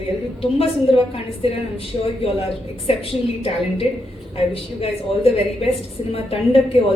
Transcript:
ಎಲ್ಲರೂ ತುಂಬ ಸುಂದರವಾಗಿ ಕಾಣಿಸ್ತೀರಾ. I'm sure you all are exceptionally talented. I wish you guys all the very best. Cinema ತಂಡಕ್ಕೆ.